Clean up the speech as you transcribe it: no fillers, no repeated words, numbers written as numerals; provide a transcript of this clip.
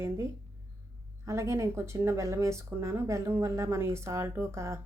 అలాగే నేను కొంచెం చిన్న బెల్లం వేసుకున్నాను. బెల్లం వల్ల మనం ఈ సాల్ట్.